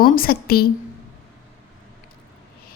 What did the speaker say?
ஓம் சக்தி.